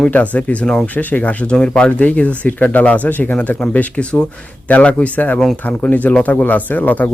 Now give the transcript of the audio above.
জমিটা আছে পিছনে অংশে, সেই ঘাসের জমির পাশ দিয়েই কিছু সিটকাট ডালা আছে। সেখানে দেখলাম বেশ কিছু তেলাকুইসা এবং থানকুনি যে লতাগুলো আছে, লতাগুলো।